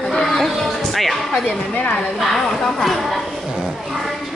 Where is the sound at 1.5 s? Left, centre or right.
Left.